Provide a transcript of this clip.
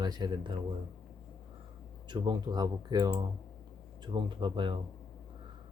하셔야 된다고요. 주봉도 가볼게요. 주봉도 봐봐요.